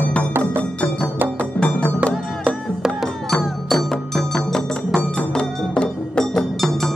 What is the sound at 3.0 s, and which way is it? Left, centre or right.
Music, centre.